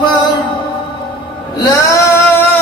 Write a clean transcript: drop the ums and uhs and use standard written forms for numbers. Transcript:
لا.